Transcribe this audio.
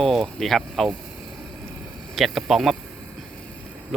นี่ครับ เอา แก๊สกระป๋องมา